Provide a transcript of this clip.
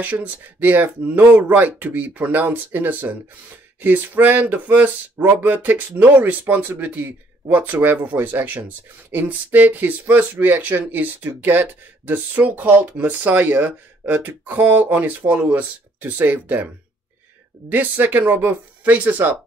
They have no right to be pronounced innocent. His friend, the first robber, takes no responsibility whatsoever for his actions. Instead, his first reaction is to get the so-called Messiah to call on his followers to save them. This second robber faces up.